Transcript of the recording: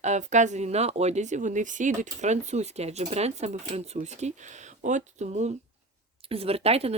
Вказані на одязі, вони всі йдуть французькі, адже бренд саме французький. От тому звертайте на